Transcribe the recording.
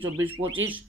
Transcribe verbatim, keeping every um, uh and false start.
চব্বিশ, পঁচিশ।